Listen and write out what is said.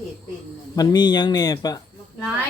มันมีหยังแหน่ปะ หลาย